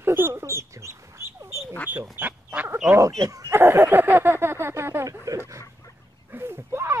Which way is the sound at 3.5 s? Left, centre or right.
Right.